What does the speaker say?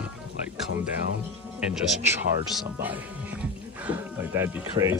Like come down and just charge somebody. Like that'd be crazy.